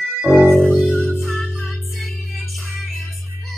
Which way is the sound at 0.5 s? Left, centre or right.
Centre.